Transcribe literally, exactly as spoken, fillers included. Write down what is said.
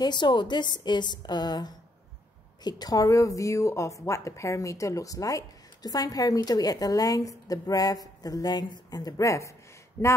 Okay, so this is a pictorial view of what the perimeter looks like. To find perimeter, we add the length, the breadth, the length, and the breadth. Now,